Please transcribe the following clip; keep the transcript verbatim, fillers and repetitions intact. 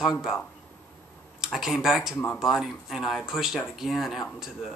Talk about. I came back to my body and I had pushed out again out into the